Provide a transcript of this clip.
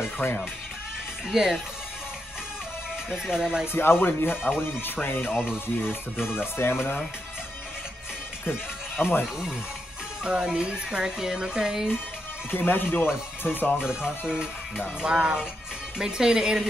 A cramp. Yes. That's what I like. See, I wouldn't even train all those years to build up that stamina. 'Cause I'm like, ooh. Knees cracking, okay. Can you imagine doing like 10 songs at a concert? Nah. Wow. Maintain the energy.